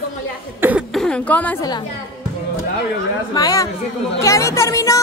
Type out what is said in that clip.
Cómasela. Vaya, Kevin terminó.